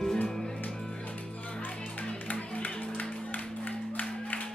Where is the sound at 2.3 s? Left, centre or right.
Left.